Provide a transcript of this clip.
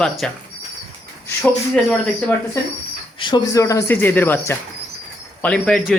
বাচ্চা। সবজি যে জোড়া দেখতে পারতেছেন, সবজি জোড়াটা হচ্ছে যে এদের বাচ্চা, অলিম্পাইড।